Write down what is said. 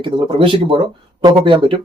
നിങ്ങൾ പ്രവേശിക്കുമ്പോഴോ top up ചെയ്യാൻ പറ്റും.